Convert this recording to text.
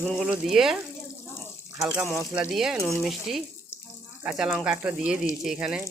বেগুনগুলো দিয়ে হালকা মশলা দিয়ে নুন মিষ্টি কাঁচা লঙ্কা একটা দিয়ে দিয়েছি এখানে।